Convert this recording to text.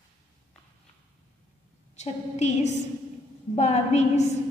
36 22.